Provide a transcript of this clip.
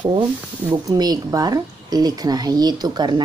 को बुक में एक बार लिखना है, ये तो करना।